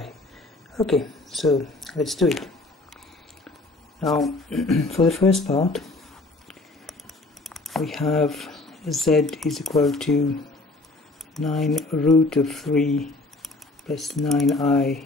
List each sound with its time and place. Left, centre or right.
0.8 s speech: centre
4.0 s speech: centre
5.4 s speech: left
7.4 s speech: centre
11.3 s speech: centre